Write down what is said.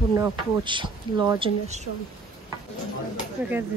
Annapurna Approach Lodge and Restaurant. Look at this.